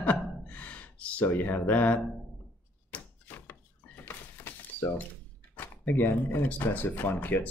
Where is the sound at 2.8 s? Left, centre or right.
Left.